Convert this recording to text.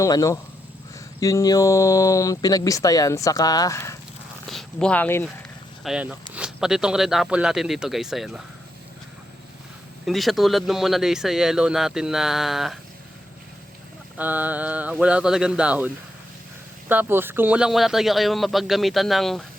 Ano, yun yung pinagbistayan saka buhangin. Ayan, no. Pati itong red apple natin dito, guys, ayan, no. Hindi siya tulad ng Mona Lisa yellow natin na wala talagang dahon. Tapos kung walang wala talaga kayo mapaggamitan ng